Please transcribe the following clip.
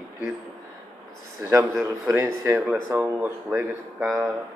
Que sejamos a referência em relação aos colegas que cá.